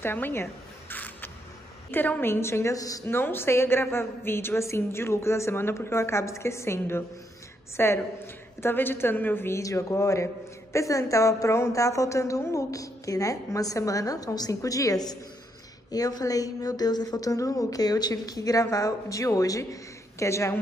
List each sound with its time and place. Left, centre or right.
0.0 s a sound: left
1.9 s a woman's voice: left
2.7 s a man's voice: left
3.1 s a woman's voice: left
9.6 s a man's voice: left